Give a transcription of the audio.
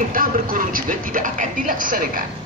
Perintah berkurung juga tidak akan dilaksanakan.